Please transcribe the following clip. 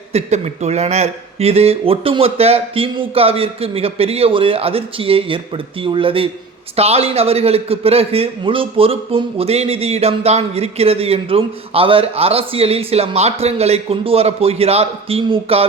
திட்டமிட்டுள்ளனர். இது ஒட்டுமொத்த திமுகவிற்கு மிகப்பெரிய ஒரு அதிர்ச்சியை ஏற்படுத்தியுள்ளது. ஸ்டாலின் அவர்களுக்கு பிறகு முழு பொறுப்பும் உதயநிதியிடம்தான் இருக்கிறது என்றும் அவர் அரசியலில் சில மாற்றங்களை கொண்டு வரப்போகிறார் திமுக.